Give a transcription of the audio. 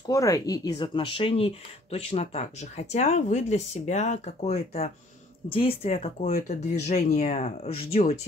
Скоро и из отношений точно так же. Хотя вы для себя какое-то действие, какое-то движение ждете.